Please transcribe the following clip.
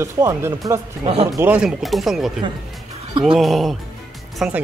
소화 안 되는 플라스틱 막 노란색 먹고 똥 싼 것 같아. 와, 상상.